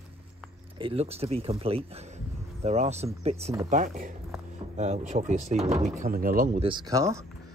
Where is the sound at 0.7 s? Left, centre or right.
Right.